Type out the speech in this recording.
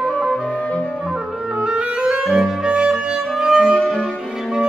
(no speech)